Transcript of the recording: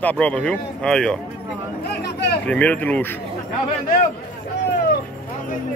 Da broba, viu? Aí, ó. Primeira de luxo. Já vendeu?